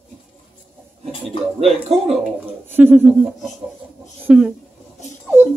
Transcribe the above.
You got a red coat over.